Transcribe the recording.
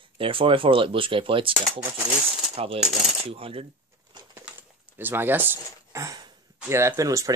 They're 4x4 light bluish gray plates. Got a whole bunch of these, probably around 200 is my guess. Yeah, that bin was pretty